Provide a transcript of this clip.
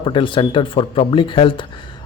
Patel Centre for Public Health.